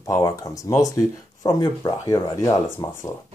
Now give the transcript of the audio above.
Power comes mostly from your brachioradialis muscle.